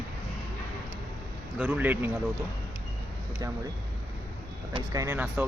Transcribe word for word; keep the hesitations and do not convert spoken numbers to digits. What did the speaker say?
घरून लेट निघालो होतो, सो त्यामुळे काहीच काही नाही, नाश्ता.